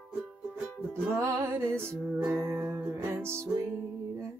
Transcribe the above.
The blood is rare and sweet.